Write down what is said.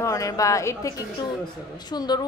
ধরনের বা এর থেকে একটু সুন্দর।